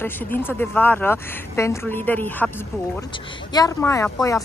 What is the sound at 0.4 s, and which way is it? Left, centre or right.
Speech, centre.